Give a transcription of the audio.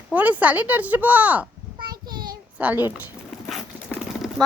Police salute அடிச்சுட்டு போ. Salute.